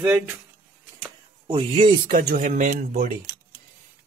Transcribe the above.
और ये इसका जो है मेन बॉडी।